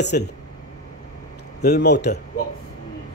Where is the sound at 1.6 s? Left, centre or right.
Left.